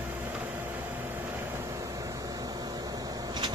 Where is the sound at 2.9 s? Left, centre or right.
Right.